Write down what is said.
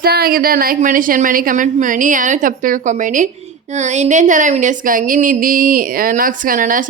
ಇಷ್ಟ ಆಗಿದ್ರೆ ಲೈಕ್ ಮಾಡಿ, ಶೇರ್ ಮಾಡಿ, ಕಮೆಂಟ್ ಮಾಡಿ. ಯಾರೂ ತಪ್ಪು ತಿಳ್ಕೊಬೇಡಿ. ಇದೇ ಥರ ವೀಡಿಯೋಸ್ಗಾಗಿ ನಿಧಿ ವ್ಲಾಗ್ಸ್ ಕನ್ನಡ.